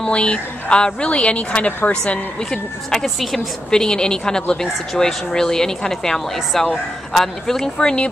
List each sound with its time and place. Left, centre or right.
0.0 s speech: centre
2.5 s a woman's voice: centre